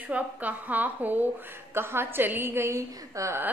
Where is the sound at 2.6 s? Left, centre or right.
Right.